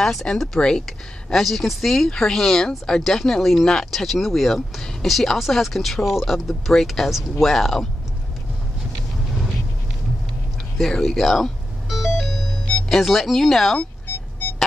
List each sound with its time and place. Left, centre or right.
0.0 s speech: centre
0.8 s speech: centre
10.8 s music: centre
12.9 s speech: centre